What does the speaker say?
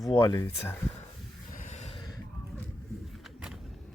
Валюється.